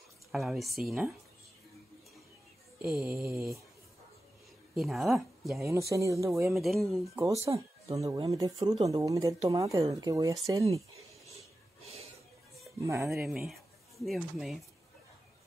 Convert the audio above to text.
A la vecina. Y nada, ya yo no sé ni dónde voy a meter cosas, dónde voy a meter fruta, dónde voy a meter tomate, dónde qué voy a hacer ni. Madre mía, Dios mío.